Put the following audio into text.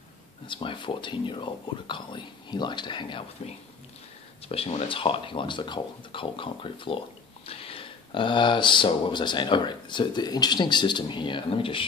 That's my 14-year-old border collie. He likes to hang out with me, especially when it's hot. He likes the cold concrete floor. So what was I saying? All right. So the interesting system here, and let me just